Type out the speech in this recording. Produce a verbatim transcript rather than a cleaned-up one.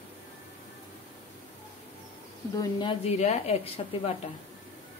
ধনিয়া জিরা একসাথে বাটা।